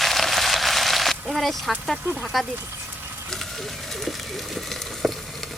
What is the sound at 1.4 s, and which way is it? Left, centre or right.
Speech, centre.